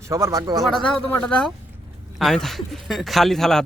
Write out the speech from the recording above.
সবার ভাগ্য ভালো। তোমারটা দাও, তোমারটা দাও। আমি খালি থালা।